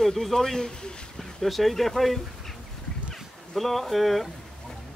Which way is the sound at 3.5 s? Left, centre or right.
Centre.